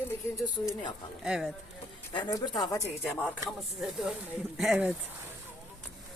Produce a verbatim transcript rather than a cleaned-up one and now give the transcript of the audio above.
İkinci suyunu yapalım. Evet. Ben öbür tarafa çekeceğim. Arkamı size dönmeyin. Evet.